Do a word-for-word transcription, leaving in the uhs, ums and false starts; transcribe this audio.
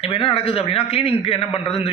இப்போ என்ன நடக்குது அப்படின்னா, க்ளீனிங்க்கு என்ன பண்ணுறதுன்னு.